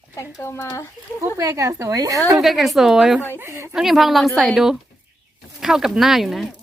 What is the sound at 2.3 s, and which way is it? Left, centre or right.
Speech, centre.